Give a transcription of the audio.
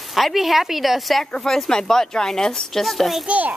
I'd be happy to sacrifice my butt dryness just to... Right there.